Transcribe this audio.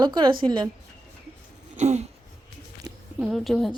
করেছিলেন রুটি ভাজি।